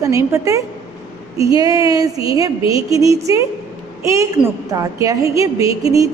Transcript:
का नेम पता है? यस, ये है बे के नीचे एक नुक्ता। क्या है ये? बे के नीचे।